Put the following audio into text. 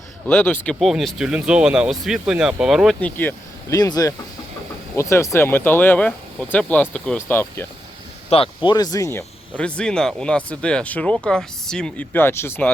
Ледовське повністю лінзоване освітлення, поворотники, лінзи. Оце все металеве, оце пластикові вставки. Так, по резині. Резина у нас іде широка, 7,5 16.